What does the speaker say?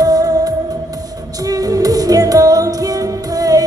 只愿老天。